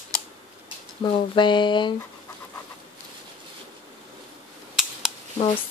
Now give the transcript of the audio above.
Màu vàng, màu.